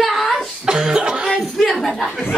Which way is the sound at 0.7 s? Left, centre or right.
Centre.